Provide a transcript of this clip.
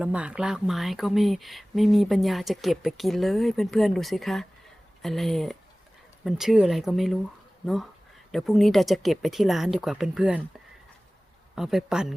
หมากรากไม้ก็ไม่มีปัญญาจะเก็บไปกินเลยเพื่อนๆดูสิคะ อะไร มันชื่ออะไรก็ไม่รู้เนาะเดี๋ยวพรุ่งนี้ดาจะเก็บไปที่ร้านดีกว่าเพื่อนๆ เอาไปปั่น